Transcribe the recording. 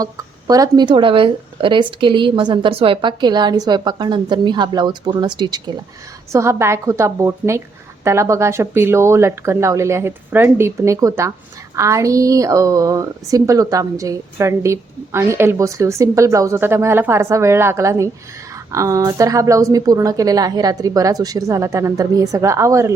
मग परत मी थोडा वेळ रेस्ट केली, मग नंतर स्वयंपाक केला आणि स्वयंपाकानंतर मी हा ब्लाऊज पूर्ण स्टिच केला. सो हा बॅक होता बोटनेक, त्याला बघा अशा पिलो लटकन लावलेले आहेत. Front deep neck होता आणि सिम्पल होता, म्हणजे फ्रंट डीप आणि elbow slew simple blouse होता, त्यामुळे ह्याला फारसा वेळ लागला नाही. तर हा ब्लाऊज मी पूर्ण केलेला आहे. रात्री बराच उशीर झाला, त्यानंतर मी हे सगळं आवरलं.